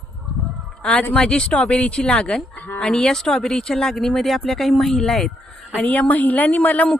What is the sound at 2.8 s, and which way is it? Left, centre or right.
Speech, centre.